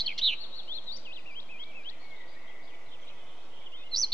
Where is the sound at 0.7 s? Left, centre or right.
Left.